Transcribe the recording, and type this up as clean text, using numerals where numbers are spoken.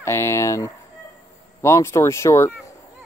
And long story short,